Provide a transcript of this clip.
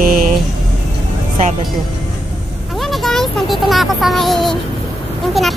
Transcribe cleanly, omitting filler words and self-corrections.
Sabado. Ayan na guys, nandito na ako sa may yung.